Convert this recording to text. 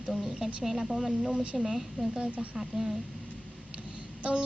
ตรงนี้กันใช่ไหมล่ะเพราะมันนุ่มใช่ไหมมันก็เลยจะขาดง่าย ตรง